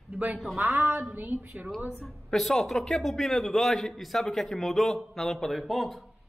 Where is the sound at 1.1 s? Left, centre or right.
Right.